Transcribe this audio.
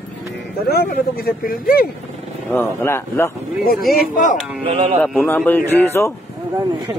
Tara, kana to sa pildi. Oh, kana. Lah. Oh, Jis pa. La, punuan pa yung Gis oh.